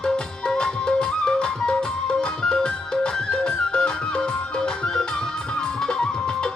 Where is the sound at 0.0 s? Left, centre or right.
Centre.